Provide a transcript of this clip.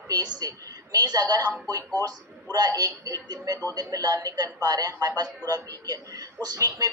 Pace से। Means अगर हम कोई कोर्स पूरा एक दिन में, 2 दिन में लर्न नहीं कर पा रहे हैं, हमारे पास पूरा वीक है, उस वीक में।